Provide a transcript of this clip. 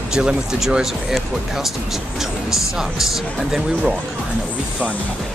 Dealing with the joys of airport customs, which really sucks. And then we rock, and it will be fun.